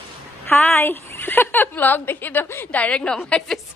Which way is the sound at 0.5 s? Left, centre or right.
Centre.